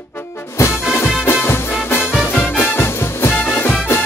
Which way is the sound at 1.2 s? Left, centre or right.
Left.